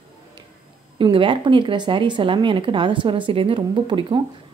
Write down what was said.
இவங்க வேர் பண்ணியிருக்கிற சாரீஸ் எல்லாமே எனக்கு நாதஸ்வரம் சீரியல் ரொம்ப பிடிக்கும்.